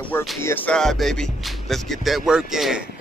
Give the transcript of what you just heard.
Work ESI, baby. Let's get that work in.